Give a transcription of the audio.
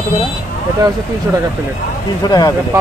এটা হচ্ছে 300 টাকা প্লেট। 300 টাকা প্লেট।